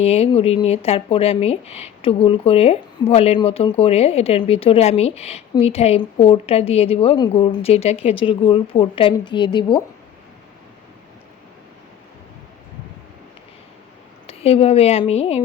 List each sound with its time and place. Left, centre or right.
0.0 s speech: left
14.3 s speech: left